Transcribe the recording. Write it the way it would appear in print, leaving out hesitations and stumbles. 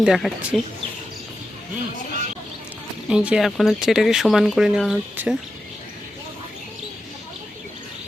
দেখাচ্ছি। এই যে এখন হচ্ছে এটাকে সমান করে নেওয়া হচ্ছে।